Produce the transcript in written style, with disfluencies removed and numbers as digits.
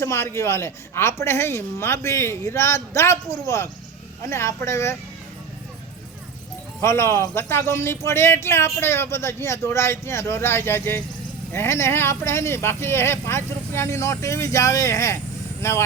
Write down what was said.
માર્ગી વાલે આપણે હે એમાં બી ઈરાદાપૂર્વક અને આપણે હલો ગતાગમની પડે એટલે આપણે બધા જ્યાં દોડાય ત્યાં દોડાય જાય છે. હે ને હે આપણે હે નહીં, બાકી હે 5 રૂપિયાની નોટ એવી જ આવે હે ને.